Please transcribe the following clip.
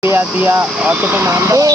दिया और तो नाम।